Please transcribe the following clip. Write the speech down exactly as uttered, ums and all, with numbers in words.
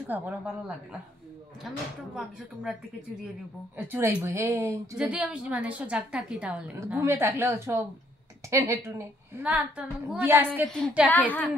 খাবো না, ভালো লাগে না। আমি একটু মাংস তোমরা থেকে চুরিয়ে নিব। চুরাইবো হে। যদি আমি মানে সজাগ থাকি তাহলে। ঘুমে থাকলেও সব টেনে টুনে। না তো। বিয়া আজকে তিনটা খেয়ে তিন।